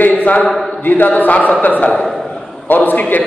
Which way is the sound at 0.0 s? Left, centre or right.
Left.